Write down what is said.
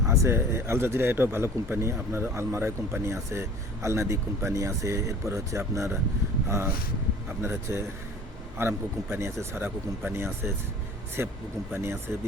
আছে Al Jazeera, এটাও ভালো কোম্পানি। আপনার আলমারাই কোম্পানি আছে, আলনাদি কোম্পানি আছে, এরপর হচ্ছে আপনার হচ্ছে আরামকো কোম্পানি আছে, সারাকো কোম্পানি আছে, সেপকো কোম্পানি আছে।